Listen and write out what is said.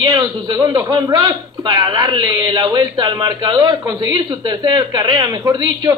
Su segundo home run para darle la vuelta al marcador, conseguir su tercera carrera, mejor dicho.